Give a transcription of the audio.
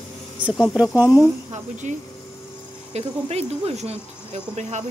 Você comprou como? Rabo de... Eu que eu comprei duas junto. Eu comprei rabo.